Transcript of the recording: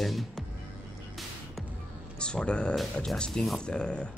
It's for the adjusting of the